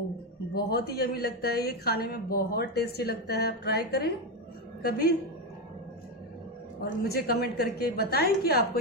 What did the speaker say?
बहुत ही यमी लगता है ये, खाने में बहुत टेस्टी लगता है। आप ट्राई करें कभी और मुझे कमेंट करके बताएं कि आपको।